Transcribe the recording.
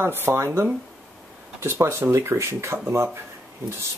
Can't find them, just buy some licorice and cut them up into